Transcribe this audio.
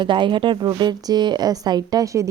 গাইঘাটার রোডের যে সাইডটা।